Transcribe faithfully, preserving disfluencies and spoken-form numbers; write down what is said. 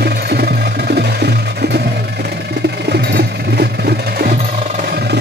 (no speech)